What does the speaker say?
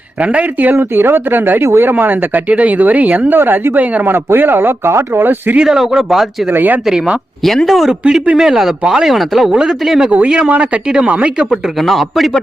2722 அடி உயரமான இந்த கட்டிடம் இதுவரை எந்த ஒரு அதிபயங்கரமான புயலாலோ காற்றாலோ சிறிதளவு கூட பாதிச்சதில்லை. ஏன் தெரியுமா? எந்த ஒரு பிடிப்புமே இல்லாத பாலைவனத்துல உலகத்திலேயே மிக உயரமான கட்டிடம் அமைக்கப்பட்டிருக்குன்னா அப்படிப்பட்ட